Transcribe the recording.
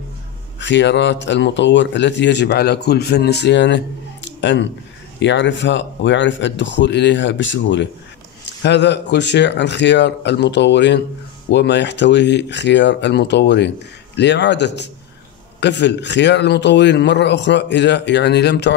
خيارات المطور التي يجب على كل فني صيانة أن يعرفها ويعرف الدخول إليها بسهولة. هذا كل شيء عن خيار المطورين وما يحتويه خيار المطورين. لإعادة قفل خيار المطورين مرة أخرى إذا يعني لم تعد.